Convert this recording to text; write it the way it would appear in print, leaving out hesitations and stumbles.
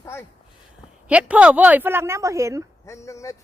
เห็ดเพอเว้ยฝรั่งแนมบ่เห็น เห็น 1 เม็ด.